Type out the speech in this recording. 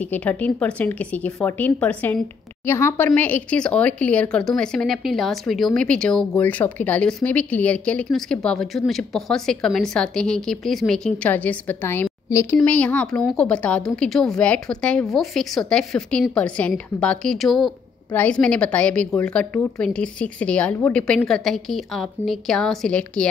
के 13%, किसी के 14%। यहाँ पर मैं एक चीज़ और क्लियर कर दूँ, वैसे मैंने अपनी लास्ट वीडियो में भी जो गोल्ड शॉप की डाली उसमें भी क्लियर किया, लेकिन उसके बावजूद मुझे बहुत से कमेंट्स आते हैं कि please making charges बताएं। लेकिन मैं यहाँ आप लोगों को बता दूँ कि जो वैट होता है वो फिक्स होता है 15%। बाकी जो प्राइस मैंने बताया अभी गोल्ड का 226 रियाल, वो डिपेंड करता है कि आपने क्या सिलेक्ट किया।